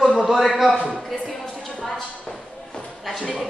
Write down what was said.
Mă doare capul. Crezi că eu nu știu ce faci? La cine te